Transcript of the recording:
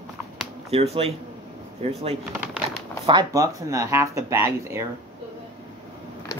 Seriously? Seriously? $5 and half the bag is air?